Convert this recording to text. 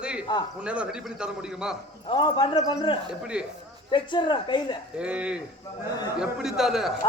உன்னால ரெடி பண்ணி தர முடியுமா? ஆ, பண்றேன் பண்றேன். எப்படி? தைச்சிடுறேன் கையில. ஏய், எப்படி தர?